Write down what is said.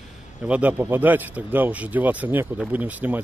Вода попадать, тогда уже деваться некуда, будем снимать.